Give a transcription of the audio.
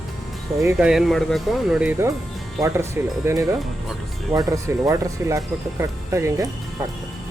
So ಈಗ ಏನು ಮಾಡಬೇಕು ನೋಡಿ, ಇದು ವಾಟರ್ ಸೀಲ್. ಇದೇನಿದು? Water seal. Water seal ಹಾಕ್ಬಿಟ್ಟು ಕರೆಕ್ಟಾಗಿ ಹಿಂಗೆ ಹಾಕ್ಬೇಕು.